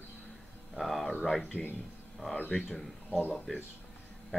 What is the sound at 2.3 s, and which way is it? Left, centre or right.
Speech, left.